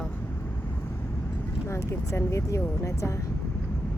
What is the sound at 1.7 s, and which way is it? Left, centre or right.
Speech, left.